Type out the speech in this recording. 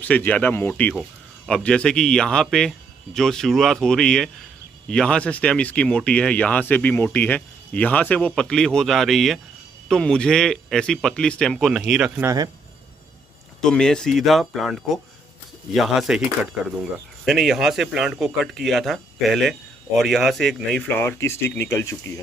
से ज़्यादा मोटी हो। अब जैसे कि यहाँ पे जो शुरुआत हो रही है, यहाँ से स्टेम इसकी मोटी है, यहाँ से भी मोटी है, यहाँ से वो पतली हो जा रही है, तो मुझे ऐसी पतली स्टेम को नहीं रखना है, तो मैं सीधा प्लांट को यहाँ से ही कट कर दूंगा। मैंने यहाँ से प्लांट को कट किया था पहले और यहाँ से एक नई फ्लावर की स्टिक निकल चुकी है।